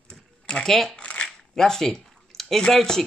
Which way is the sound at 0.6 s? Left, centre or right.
Centre.